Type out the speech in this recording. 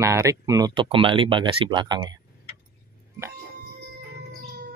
Menarik menutup kembali bagasi belakangnya. Nah.